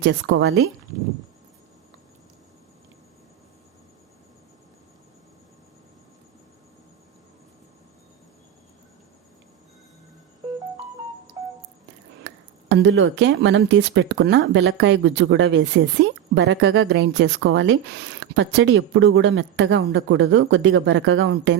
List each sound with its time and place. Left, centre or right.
0.0 s speech: right
12.2 s speech: right